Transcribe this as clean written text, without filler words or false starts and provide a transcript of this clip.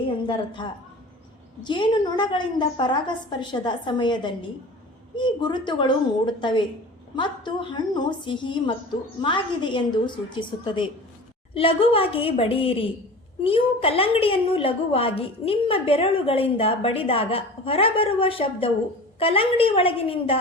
ಎಂದರ್ಥ. ಜೇನುನೊಣಗಳಿಂದ ಪರಾಗಸ್ಪರ್ಶದ ಸಮಯದಲ್ಲಿ ಈ ಗುರುತುಗಳು ಮೂಡುತ್ತವೆ ಮತ್ತು ಹಣ್ಣು ಸಿಹಿ ಮತ್ತು ಮಾಗಿದೆ ಎಂದು ಸೂಚಿಸುತ್ತದೆ. ಲಘುವಾಗಿ ಬಡಿಯಿರಿ. ನೀವು ಕಲ್ಲಂಗಡಿಯನ್ನು ಲಘುವಾಗಿ ನಿಮ್ಮ ಬೆರಳುಗಳಿಂದ ಬಡಿದಾಗ ಹೊರಬರುವ ಶಬ್ದವು ಕಲ್ಲಂಗಡಿ ಒಳಗಿನಿಂದ.